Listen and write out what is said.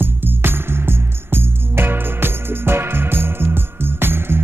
(no speech)